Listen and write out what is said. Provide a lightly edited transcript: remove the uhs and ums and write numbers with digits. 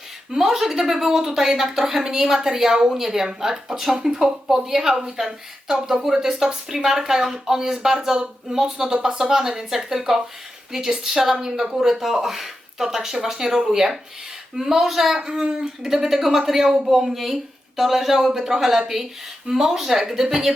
Może gdyby było tutaj jednak trochę mniej materiału, nie wiem, tak, podjechał mi ten top do góry, to jest top z Primarka i on jest bardzo mocno dopasowany, więc jak tylko, wiecie, strzelam nim do góry, to tak się właśnie roluje. Może gdyby tego materiału było mniej, to leżałyby trochę lepiej. Może gdyby nie